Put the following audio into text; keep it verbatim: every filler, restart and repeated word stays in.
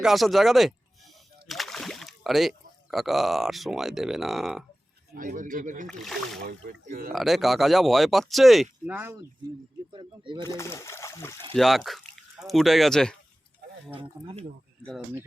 আসার জায়গা দে। আরে কাকা আর সময় দেবে না। আরে কাকা যা ভয় পাচ্ছে। যাক, উঠে গেছে।